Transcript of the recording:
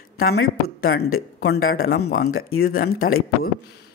தமிழ் புத்தாண்டு கொண்டாடலாம் வாங்க, இதுதான் தலைப்பு.